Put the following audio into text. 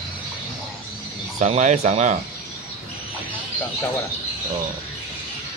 送啦，送啦。交我啦。哦。